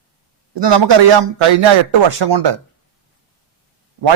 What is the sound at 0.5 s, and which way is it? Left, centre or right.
A man's voice, right.